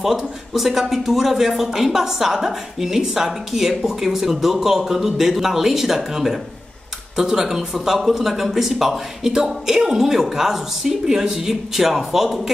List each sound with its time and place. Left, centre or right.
0.0 s a man's voice: centre